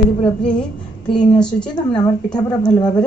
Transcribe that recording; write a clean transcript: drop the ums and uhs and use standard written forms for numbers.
ପୁରାପୁରି କ୍ଲିନ୍ ଆସୁଛି, ତାମାନେ ଆମର ପିଠା ପୁରା ଭଲ ଭାବରେ।